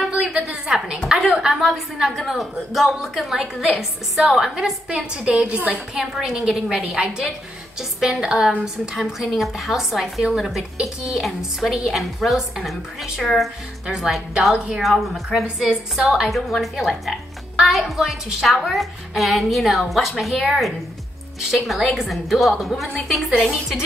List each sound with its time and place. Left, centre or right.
0.1 s a sound: centre
1.0 s a woman's voice: centre
4.8 s a woman's voice: centre
5.9 s a woman's voice: centre
13.2 s a woman's voice: centre
13.8 s a woman's voice: centre
14.8 s a woman's voice: centre
15.4 s a woman's voice: centre
16.3 s a woman's voice: centre